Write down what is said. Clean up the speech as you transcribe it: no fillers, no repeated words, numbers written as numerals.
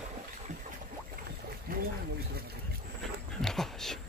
아, 씨.